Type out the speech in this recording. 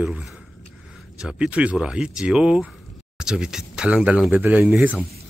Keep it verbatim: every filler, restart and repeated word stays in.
여러분. 자, 삐투리 소라 있지요. 저 밑에 달랑달랑 매달려 있는 해삼.